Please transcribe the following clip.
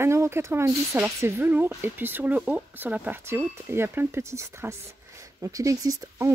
1,90 €, alors c'est velours, et puis sur le haut, sur la partie haute, il y a plein de petits strass. Donc il existe en